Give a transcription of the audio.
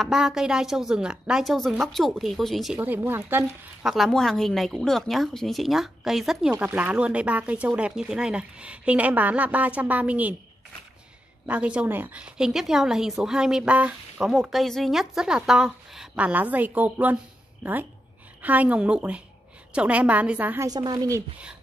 Ba cây đai châu rừng ạ. Đai châu rừng bóc trụ thì cô chú anh chị có thể mua hàng cân hoặc là mua hàng hình này cũng được nhá cô chú anh chị nhá. Cây rất nhiều cặp lá luôn. Đây ba cây châu đẹp như thế này này. Hình này em bán là 330.000. Ba cây châu này ạ. Hình tiếp theo là hình số 23, có một cây duy nhất rất là to, bản lá dày cộp luôn. Đấy, hai ngồng nụ này. Chậu này em bán với giá 230.000.